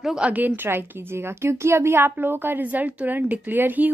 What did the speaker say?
लोग again try कीजिएगा, क्योंकि अभी आप लोगों का रिजल्ट तुरंत डिक्लेयर ही।